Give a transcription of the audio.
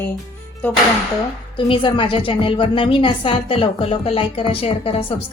तोपर्यंत तुम्ही जर माझ्या चॅनेलवर नवीन असाल तर लवकर लवकर लाईक करा, शेअर करा, सबस्क्राईब.